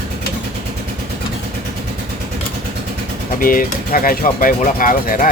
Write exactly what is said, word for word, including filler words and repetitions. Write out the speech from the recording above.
ถ้ามีถ้าใครชอบใบโหระพาก็ใส่ได้